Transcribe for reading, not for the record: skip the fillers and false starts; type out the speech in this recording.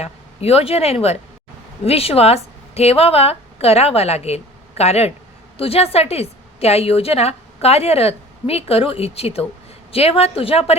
योजनेवर विश्वास ठेवावा करावा लागेल, कारण तुझ्यासाठीच त्या योजना कार्यरत मी करू इच्छितो. जेव्हा तुझ्यापर्यंत.